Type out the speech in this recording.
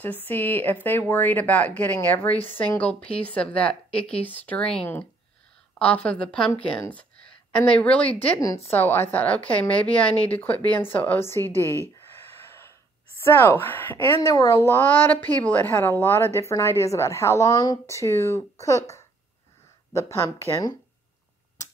to see if they worried about getting every single piece of that icky string off of the pumpkins. And they really didn't. So I thought, okay, maybe I need to quit being so OCD. So, and there were a lot of people that had a lot of different ideas about how long to cook the pumpkin.